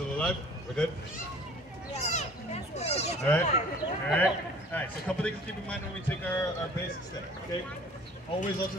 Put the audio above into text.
Alive? We're good? All right. All right. All right. So a couple things to keep in mind when we take our basic step, okay? Always alternate.